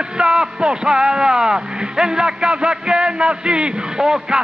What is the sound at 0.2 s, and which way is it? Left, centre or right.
Speech, centre.